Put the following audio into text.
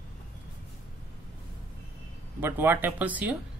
But what happens here?